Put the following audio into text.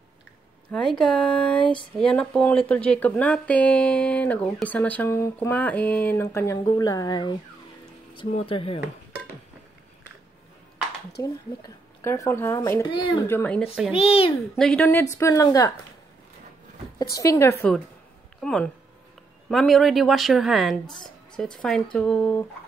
Hi guys! Ayan na po ang little Jacob natin. Nag-uumpisa na siyang kumain ng kanyang gulay. Some water here. Sige na, make careful ha. Mainit. Medyo mainit pa yan. Spoon. No, you don't need spoon, langga. It's finger food. Come on. Mommy already washed your hands. So it's fine to.